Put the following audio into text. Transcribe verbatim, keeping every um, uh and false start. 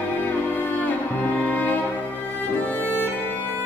(no speech)